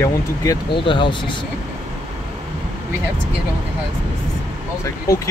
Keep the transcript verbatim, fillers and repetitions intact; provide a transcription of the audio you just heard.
I want to get all the houses. We have to get all the houses. All It's like Pokemon.